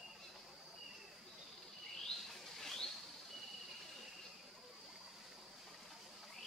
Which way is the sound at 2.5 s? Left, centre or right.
Centre.